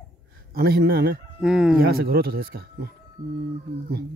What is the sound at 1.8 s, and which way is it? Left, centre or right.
Speech, right.